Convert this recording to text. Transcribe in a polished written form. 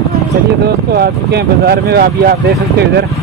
चलिए दोस्तों आ चुके हैं बाज़ार में, अभी आप देख सकते हो इधर।